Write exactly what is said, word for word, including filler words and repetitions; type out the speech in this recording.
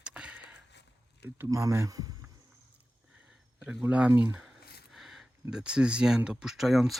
I tu mamy regulamin, decyzję dopuszczającą.